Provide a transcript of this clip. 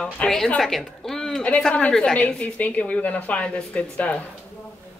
Wait, in seconds. I didn't come into Macy's thinking we were gonna find this good stuff.